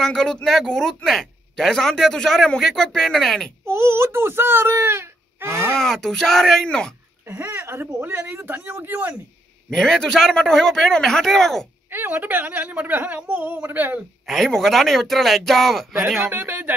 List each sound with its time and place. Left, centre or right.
0.0 s speech: centre
3.6 s baby cry: right
5.8 s a man's voice: centre
7.2 s speech: right
8.5 s a woman's voice: right
9.7 s a man's voice: centre
11.9 s a woman's voice: right
14.2 s speech: centre
16.2 s speech: right